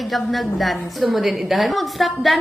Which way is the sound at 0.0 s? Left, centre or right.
Centre.